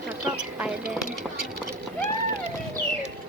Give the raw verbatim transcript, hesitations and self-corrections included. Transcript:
แล้วก็ไปเลย